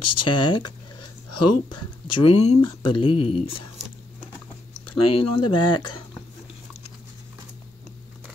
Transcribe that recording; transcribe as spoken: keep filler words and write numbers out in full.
Tag, hope, dream, believe. Plain on the back.